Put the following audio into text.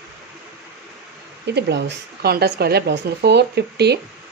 இது blouse, contrast கலரில் blouse. 450.